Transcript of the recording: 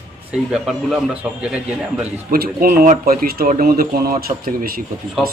সেই ব্যাপারগুলো আমরা সব জায়গায় জেনে আমরা লিস্ট। বলছি, কোন ওয়ার্ড, 35টা ওয়ার্ডের মধ্যে কোন ওয়ার্ড সব থেকে বেশি ক্ষতিগ্রস্ত? সব।